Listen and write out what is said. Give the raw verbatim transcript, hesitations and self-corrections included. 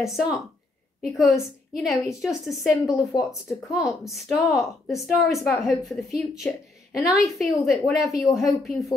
On, because, you know, it's just a symbol of what's to come. Star. The star is about hope for the future. And I feel that whatever you're hoping for